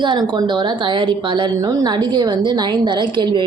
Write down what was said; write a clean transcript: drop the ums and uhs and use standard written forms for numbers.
அதிகாரம் கொண்டவரா தயாரிப்பாளர்னும் நடிகை வந்து நயன்தாரா கேள்வி.